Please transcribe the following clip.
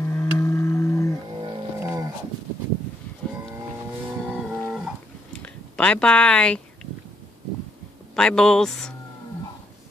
Bye-bye. Bye, bulls.